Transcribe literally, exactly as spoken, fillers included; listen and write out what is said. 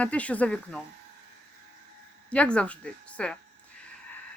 На те, що за вікном. Як завжди, все.